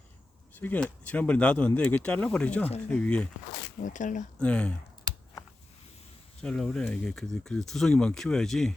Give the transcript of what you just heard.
세 개 지난번에 놔뒀는데 이거 잘라버리죠? 네, 잘라. 위에. 이거 잘라. 네. 잘라버려. 이게 그래도 두 송이만 키워야지.